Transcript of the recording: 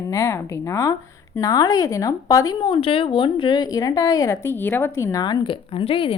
என்ன அப்படின்னா, நாளைய தினம் 13/1/2024 அன்றைய தினம்.